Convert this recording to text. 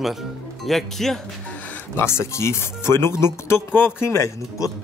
Mano. E aqui, ó. Nossa, aqui foi no tocou aqui, velho. No